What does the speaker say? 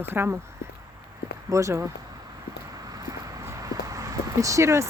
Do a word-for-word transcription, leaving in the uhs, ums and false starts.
Храму Божого. Від щирого.